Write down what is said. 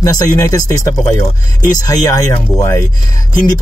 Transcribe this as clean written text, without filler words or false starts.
Nasa United States na po kayo is hayahay ng buhay. Hindi po.